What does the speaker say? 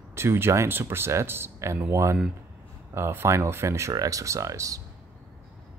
2 giant supersets, and 1 final finisher exercise.